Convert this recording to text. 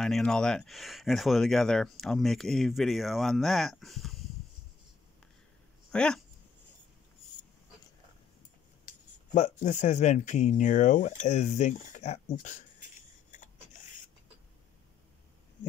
And all that, and it's fully together, I'll make a video on that. Oh yeah. But this has been P Nero Zinc. Oops.